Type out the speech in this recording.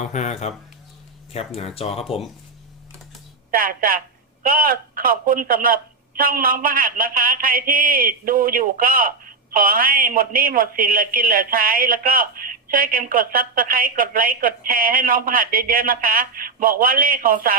95 ครับ แคปหน้าจอครับผม จ้ะจ้ะก็ขอบคุณสำหรับช่องน้องประหัสนะคะ ใครที่ดูอยู่ก็ขอให้หมดหนี้หมดสินเหลือกินเหลือใช้ แล้วก็ช่วยกันกด subscribe กดไลค์กดแชร์ให้น้องประหัสเยอะๆนะคะ บอกว่าเลขของสาว